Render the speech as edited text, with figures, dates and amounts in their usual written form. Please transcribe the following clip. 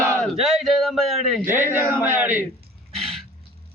Jai Jagadamba యాడి. Jai Jagadamba యాడి.